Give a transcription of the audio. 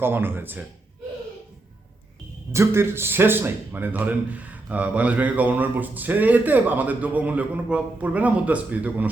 কমানো হয়েছে। যুক্তির শেষ নেই। মানে ধরেন বাংলাদেশ ব্যাংকের গভর্নর বলছে এতে আমাদের দ্রব্যমূল্যে কোনো প্রভাব পড়বে না, মুদ্রাস্ফীতিতে কোনো